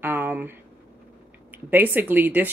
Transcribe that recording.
Basically, this